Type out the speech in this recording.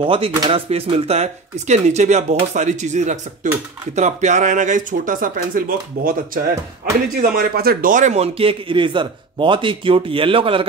बहुत ही गहरा स्पेस मिलता है। इसके नीचे भी आप बहुत सारी चीजें रख सकते हो। कितना प्यारा है ना गाइस, छोटा सा पेंसिल बॉक्स बहुत अच्छा है। अगली चीज हमारे पास है डोरेमोन की एक इरेजर, बहुत ही cute yellow colour का।